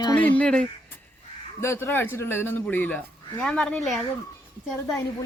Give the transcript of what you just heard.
പുളി ഇല്ലേടേ. ഇത് എത്ര കഴിച്ചിട്ടുള്ള, ഇതിനൊന്നും പുളിയില്ല. ഞാൻ പറഞ്ഞില്ലേ, അത് ചെറുതതിന് പുളി.